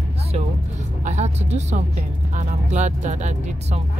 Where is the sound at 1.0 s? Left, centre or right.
Right.